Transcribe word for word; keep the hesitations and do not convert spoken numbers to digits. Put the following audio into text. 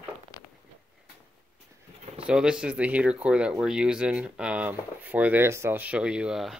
So this is the heater core that we're using um, for this. I'll show you uh,